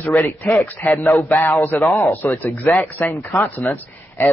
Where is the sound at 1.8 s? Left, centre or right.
Left.